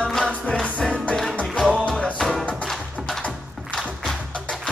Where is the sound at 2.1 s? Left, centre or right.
Centre.